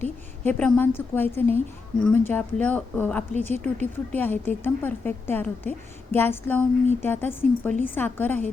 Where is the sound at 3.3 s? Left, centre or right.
Right.